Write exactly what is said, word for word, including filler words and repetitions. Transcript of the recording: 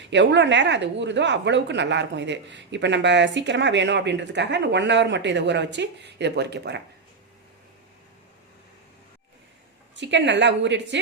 எவ்வளோ நேரம் அது ஊறுதோ அவ்வளவுக்கு நல்லாயிருக்கும் இது. இப்போ நம்ம சீக்கிரமாக வேணும் அப்படின்றதுக்காக நான் ஒன் ஹவர் மட்டும் இதை ஊற வச்சு இதை பொரிக்க போகிறேன். சிக்கன் நல்லா ஊறிடுச்சு.